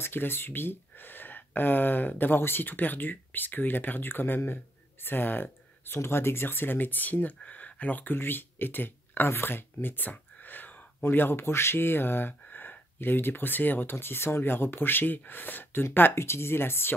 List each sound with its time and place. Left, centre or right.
0.0 s speech: left